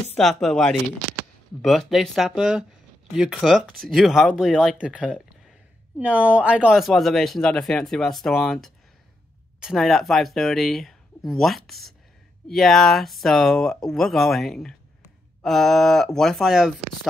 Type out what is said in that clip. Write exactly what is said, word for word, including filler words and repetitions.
Supper ready. Birthday supper? You cooked? You hardly like to cook. No, I got us reservations at a fancy restaurant. Tonight at five thirty. What? Yeah, so we're going. Uh, what if I have